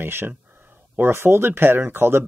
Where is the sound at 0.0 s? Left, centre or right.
Right.